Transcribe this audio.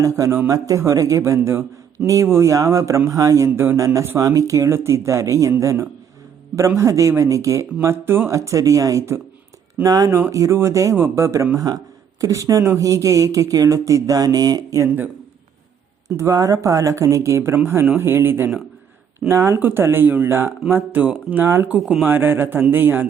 ಪಾಲಕನು ಮತ್ತೆ ಹೊರಗೆ ಬಂದು, ನೀವು ಯಾವ ಬ್ರಹ್ಮ ಎಂದು ನನ್ನ ಸ್ವಾಮಿ ಕೇಳುತ್ತಿದ್ದಾರೆ ಎಂದನು. ಬ್ರಹ್ಮದೇವನಿಗೆ ಮತ್ತೂ ಅಚ್ಚರಿಯಾಯಿತು. ನಾನು ಇರುವುದೇ ಒಬ್ಬ ಬ್ರಹ್ಮ, ಕೃಷ್ಣನು ಹೀಗೆ ಏಕೆ ಕೇಳುತ್ತಿದ್ದಾನೆ ಎಂದು. ದ್ವಾರಪಾಲಕನಿಗೆ ಬ್ರಹ್ಮನು ಹೇಳಿದನು, ನಾಲ್ಕು ತಲೆಯುಳ್ಳ ಮತ್ತು ನಾಲ್ಕು ಕುಮಾರರ ತಂದೆಯಾದ.